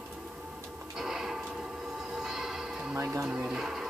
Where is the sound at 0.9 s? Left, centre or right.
Centre.